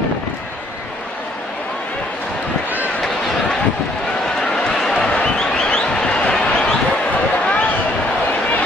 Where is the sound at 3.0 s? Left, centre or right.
Centre.